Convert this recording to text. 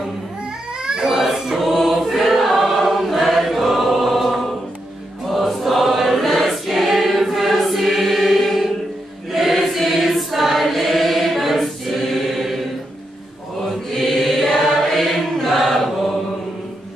Was du für andere da hast alles gegeben für sie, das ist dein Lebensziel und die Erinnerung.